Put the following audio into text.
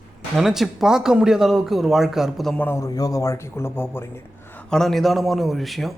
நினச்சி பார்க்க முடியாத அளவுக்கு ஒரு வாழ்க்கை, அற்புதமான ஒரு யோக வாழ்க்கைக்குள்ளே போக போகிறீங்க. ஆனால் நிதானமான ஒரு விஷயம்.